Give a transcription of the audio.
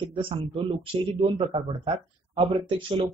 एकदा सांगतो, लोकशाहीचे दोन प्रकार पडतात, अप्रत्यक्ष.